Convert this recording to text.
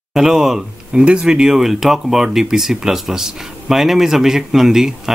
Hello all, in this video we'll talk about DPC++. My name is Abhishek Nandi.